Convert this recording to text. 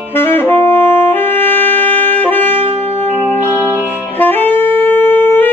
(no speech)